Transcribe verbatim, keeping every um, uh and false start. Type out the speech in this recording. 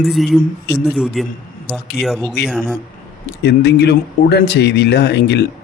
ചെയ്യും എന്ന ചോദ്യം ബാക്കിയാവുകയാണ്. എന്തെങ്കിലും ഉടൻ ചെയ്തില്ല എങ്കിൽ.